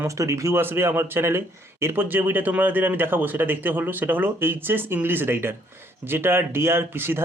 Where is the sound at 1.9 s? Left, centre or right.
Right.